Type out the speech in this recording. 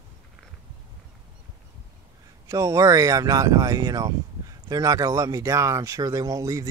Don't worry, I'm not, you know, they're not going to let me down. I'm sure they won't leave.